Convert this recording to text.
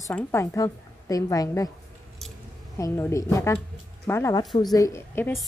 Xoắn toàn thân, tem vàng đây. Hàng nội địa nha các anh. Đó là bát Fuji FS.